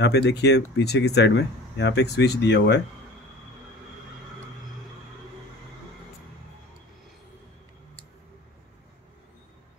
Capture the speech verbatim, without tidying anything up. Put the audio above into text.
यहाँ पे देखिए पीछे की साइड में यहाँ पे एक स्विच दिया हुआ है।